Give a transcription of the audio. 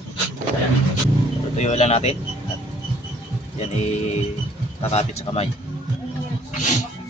Ayan. Tutuyo lang natin. At yan kakapit sa kamay.